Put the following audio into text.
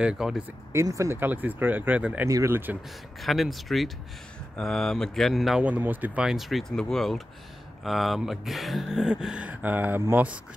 God is infinite galaxies greater than any religion. Cannon Street, again, now one of the most divine streets in the world. Again, mosque,